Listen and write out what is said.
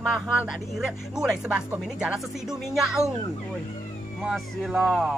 Mahal, nak diirit. Gulai sebaskom ini jalan sesidu minyak. Oi, masih lah.